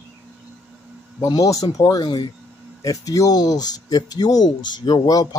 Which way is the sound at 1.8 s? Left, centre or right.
Left.